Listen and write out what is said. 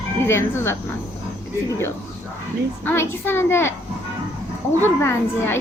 Vizenizi uzatmaz. Yoksa gidiyorsunuz. Neyse. Ama 2 senede olur bence ya.